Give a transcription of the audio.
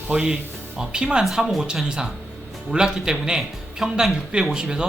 거의 피만 3억 5천 이상 올랐기 때문에 평당 650에서